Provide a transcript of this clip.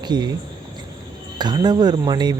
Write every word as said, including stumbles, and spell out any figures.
கணவர் மனைவி.